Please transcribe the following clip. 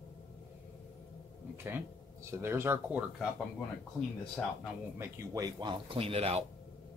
Okay, so there's our quarter cup. I'm going to clean this out, and I won't make you wait while I clean it out.